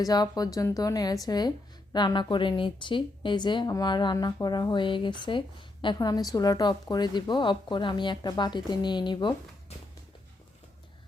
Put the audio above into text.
যাওয়া পর্যন্ত নেড়ে ছেড়ে রান্না করে নিচ্ছি। এই যে আমার রান্না করা হয়ে গেছে। এখন আমি চুলাটা অফ করে দিব। অফ করে আমি একটা বাটিতে নিয়ে নিব।